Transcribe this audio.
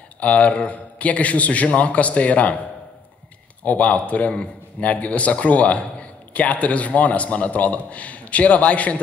Ar kiek iš jūsų žino, kas tai yra? O, wow, turim netgi visą krūvą. Keturis žmonės, man atrodo. Čia yra vaikščiojantis.